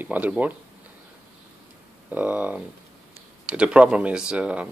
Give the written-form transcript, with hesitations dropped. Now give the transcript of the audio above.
motherboard. The problem is